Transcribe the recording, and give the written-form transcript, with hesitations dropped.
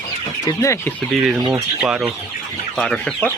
Під них і собі візьму пару хороших.